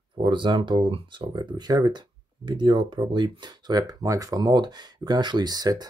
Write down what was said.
For example, so where do we have it? Video probably. So yep, microphone mode. You can actually set